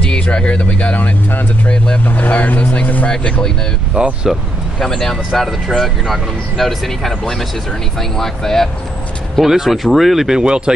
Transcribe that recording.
G's right here that we got on it. Tons of tread left on the tires. Those things are practically new. Awesome. Coming down the side of the truck, you're not going to notice any kind of blemishes or anything like that. Well, this one's really been well taken.